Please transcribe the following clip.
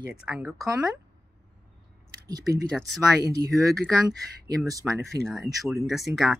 Jetzt angekommen. Ich bin wieder 2 in die Höhe gegangen. Ihr müsst meine Finger entschuldigen, das sind Garten.